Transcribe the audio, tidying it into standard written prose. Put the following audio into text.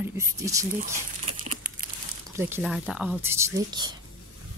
Üst içlik. Buradakiler de alt içlik.